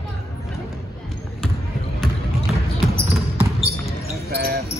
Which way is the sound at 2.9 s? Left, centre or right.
Centre.